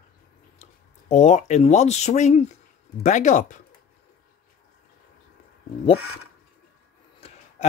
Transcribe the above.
Or in one swing, back up. Whoop.